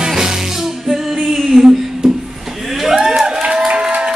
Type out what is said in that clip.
To believe.